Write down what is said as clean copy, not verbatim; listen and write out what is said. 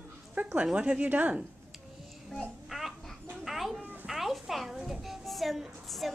Brooklyn, what have you done? I found some.